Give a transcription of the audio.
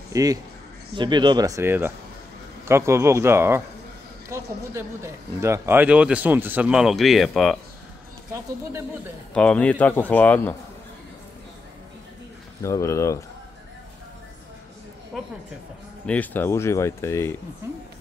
I će biti dobra srijeda. Kako Bog da, a? Kako bude, bude. Da. Ajde, ovdje sunce sad malo grije, pa Kako bude, bude. Pa vam nije tako hladno. Dobro, dobro. Popravit će se. Ništa, uživajte i.